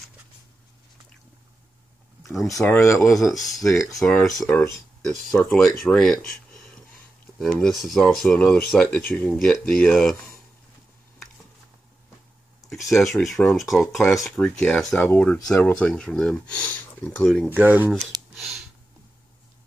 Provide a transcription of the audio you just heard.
I'm sorry that wasn't CXR, or it's Circle X Ranch. And this is also another site that you can get the accessories from. It's called Classic Recast. I've ordered several things from them, including guns.